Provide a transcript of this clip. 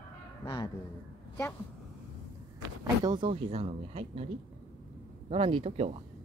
まるちゃん。はい、どうぞ、膝の上。はい、乗り。乗らんでいいと、今日は。